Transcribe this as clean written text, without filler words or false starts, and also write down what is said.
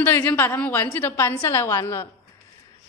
都已经把他们玩具都搬下来玩了。